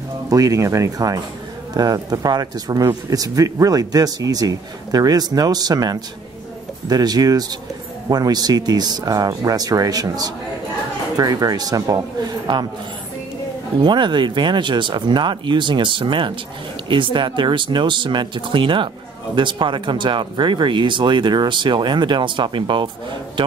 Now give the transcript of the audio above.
Bleeding of any kind. The product is removed. It's really this easy. There is no cement that is used when we seat these restorations. Very, very simple. One of the advantages of not using a cement is that there is no cement to clean up. This product comes out very, very easily. The DuraSeal and the dental stopping both don't